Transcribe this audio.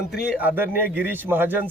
मंत्री आदरणीय गिरीश महाजन.